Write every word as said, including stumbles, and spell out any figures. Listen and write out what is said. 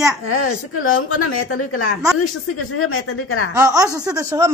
呃，是个人我那买的那个啦，二十四个时候买的那个啦。哦，二十四的时候。